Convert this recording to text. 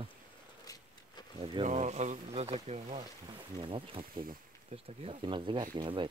Ja wziąłem. No, a zobacz jakiego masz. Nie, no ja też mam takiego. Też takiego? A ty masz zegarki, na bez.